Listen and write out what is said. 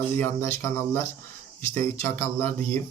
Yandaş kanallar, işte çakallar diyeyim.